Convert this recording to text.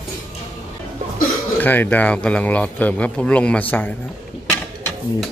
ไข่ดาวกำลังรอเติมครับผมลงมาสายแล้ว มี